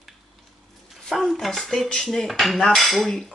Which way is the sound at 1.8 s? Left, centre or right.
Centre.